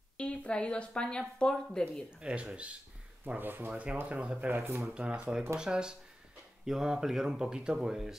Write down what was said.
Y traído a España por Devir. Eso es. Bueno, pues como decíamos, tenemos desplegado aquí un montonazo de cosas y os vamos a explicar un poquito, pues,